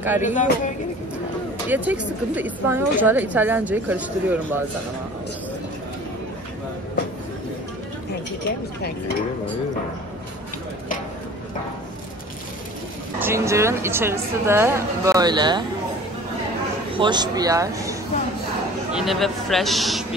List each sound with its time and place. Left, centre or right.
0.0 s a woman's voice: centre
0.3 s a woman's voice: left
1.7 s a woman's voice: centre
13.2 s a woman's voice: centre
16.9 s a woman's voice: centre
18.9 s a woman's voice: centre